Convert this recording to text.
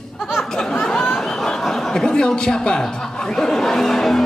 I got the old chap hat.